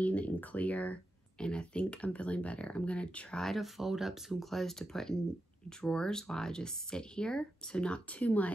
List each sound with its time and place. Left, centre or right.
0.0 s speech: centre